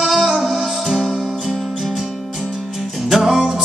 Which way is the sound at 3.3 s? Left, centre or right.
Right.